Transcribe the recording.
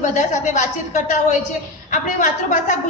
બધા સાથે વાતચીત કરતા હોય છે. આપણી માતૃભાષા.